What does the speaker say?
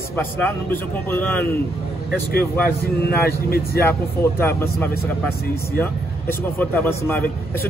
Espas la, nou bezwen konprann èske vwazinaj imedya konfòtab ansanm avèk sa k ap pase isi an, èske konfòtab ansanm avèk, èske.